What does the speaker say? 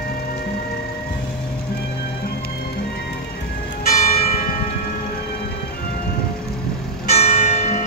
(no speech)